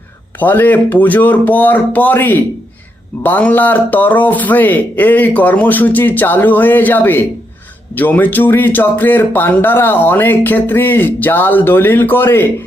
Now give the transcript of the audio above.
ফলে পুজোর পর পরই বাংলার তরফে এই কর্মসূচি চালু হয়ে যাবে। জমি চুরি চক্রের পাণ্ডারা অনেক ক্ষেত্রেই জাল দলিল করে।